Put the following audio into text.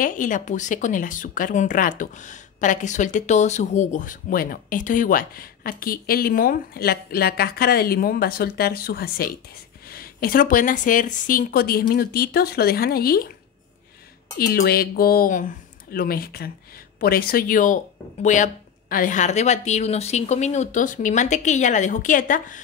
Y la puse con el azúcar un rato para que suelte todos sus jugos. Bueno, esto es igual. Aquí el limón, la cáscara del limón va a soltar sus aceites. Esto lo pueden hacer 5 o 10 minutitos, lo dejan allí y luego lo mezclan. Por eso yo voy a dejar de batir unos 5 minutos. Mi mantequilla la dejo quieta.